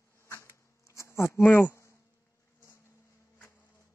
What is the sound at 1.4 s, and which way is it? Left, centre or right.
Speech, left.